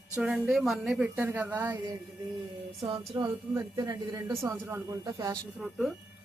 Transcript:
చూడండి, మొన్నే పెట్టాను కదా, ఇదేంటిది సంవత్సరం అవుతుంది అంతేనండి. ఇది రెండో సంవత్సరం అనుకుంటా ఫ్యాషన్ ఫ్రూట్.